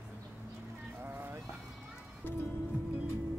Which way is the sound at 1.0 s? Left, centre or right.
Right.